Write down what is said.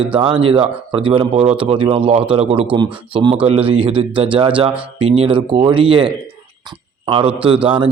ദാനം ചെയ്ത പ്രതിഫലം പോലത്തെ പ്രതിഫലം അല്ലാഹു തആല കൊടുക്കും. സുമ്മ കല്ലദീ യുഹ്ദി ദജാജ, പിന്നീട് ഒരു കോഴിയെ അറുത്ത് ദാനം.